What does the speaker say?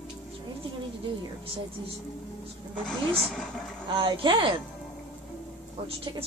Is there anything I need to do here besides these? These? I can! Purchase tickets.